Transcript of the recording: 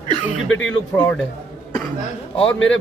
उनकी बेटी लोग फ्रॉड है। और मेरे।